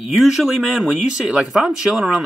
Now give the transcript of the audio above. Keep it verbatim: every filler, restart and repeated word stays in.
Usually, man, when you see, like, if I'm chilling around the